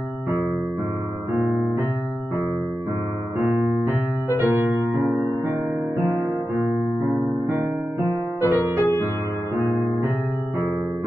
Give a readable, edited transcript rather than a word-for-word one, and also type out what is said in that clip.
(no speech)